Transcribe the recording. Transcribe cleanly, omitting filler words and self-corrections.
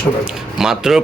মাত্র।